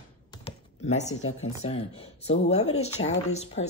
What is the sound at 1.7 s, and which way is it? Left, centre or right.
Speech, left.